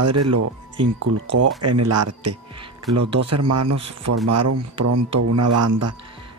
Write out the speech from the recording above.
Madre lo inculcó en el arte. Los dos hermanos formaron pronto una banda.